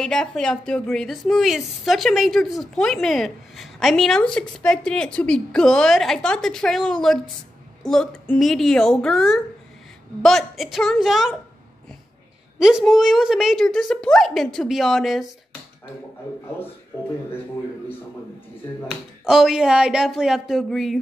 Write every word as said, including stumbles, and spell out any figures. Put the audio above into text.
Definitely have to agree. This movie is such a major disappointment. I mean, I was expecting it to be good. I thought the trailer looked looked mediocre, but it turns out this movie was a major disappointment, to be honest. I, I, I was hoping that this movie would be somewhat decent, like. Oh yeah, I definitely have to agree.